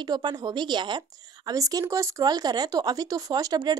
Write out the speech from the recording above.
Open हो भी गया है। अब स्क्रीन को स्क्रॉल कर रहे हैं तो अभी तो फर्स्ट अपडेट।